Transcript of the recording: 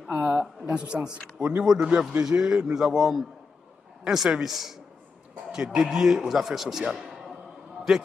Dans ce sens? Au niveau de l'UFDG, nous avons un service qui est dédié aux affaires sociales. Dès